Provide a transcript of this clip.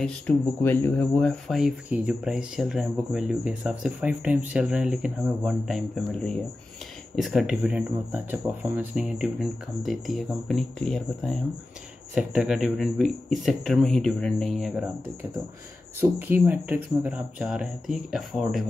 Price to book value है वो है 5 की, जो प्राइस चल रहे हैं बुक वैल्यू के हिसाब से 5 टाइम्स चल रहे हैं, लेकिन हमें 1 टाइम पे मिल रही है। इसका डिविडेंड में उतना अच्छा परफॉर्मेंस नहीं है, डिविडेंड कम देती है कंपनी। क्लियर बताएं हम, सेक्टर का डिविडेंड भी इस सेक्टर में ही डिविडेंड नहीं है अगर आप देखें तो। सो की मैट्रिक्स में अगर आप जा रहे हैं तो एक अफोर्डेबल।